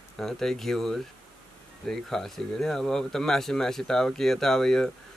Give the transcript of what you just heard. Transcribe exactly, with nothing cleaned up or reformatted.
त्यही घिउर त्यही खुवासी गरे। अब अब त मासु मासु त अब के त अब यो।